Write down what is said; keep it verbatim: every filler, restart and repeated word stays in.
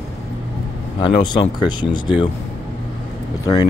I know some Christians do, but there ain't.